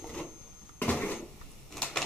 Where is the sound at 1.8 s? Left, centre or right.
Centre.